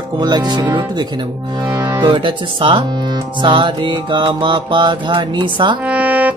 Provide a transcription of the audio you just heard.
কোমল লাগছে সেগুলো একটু দেখে নেব। তো এটা হচ্ছে সা, সা রে গা মা পা ধা নি সা।